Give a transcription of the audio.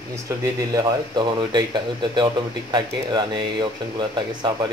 Install দিয়ে দিলে হয়, তখন ওইটাতে অটোমেটিক থাকে, রানে এই অপশনগুলো থাকে, সাফারি।